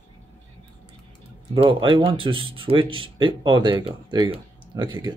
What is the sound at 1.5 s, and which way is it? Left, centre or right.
Speech, right.